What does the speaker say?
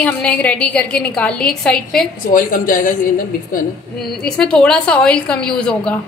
हमने रेडी करके निकाल ली एक साइड पे। ऑयल कम जाएगा ना बीफ का ना, इसमें थोड़ा सा ऑयल कम यूज होगा।